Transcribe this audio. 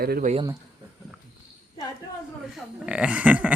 ഒരു പയ്യന്നെ.